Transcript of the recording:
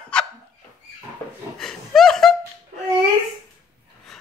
Please.